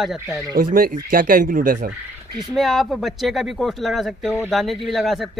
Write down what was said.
आ जाता है। उसमें क्या क्या इंक्लूड है सर? इसमें आप बच्चे का भी कॉस्ट लगा सकते हो, दाने की भी लगा सकते।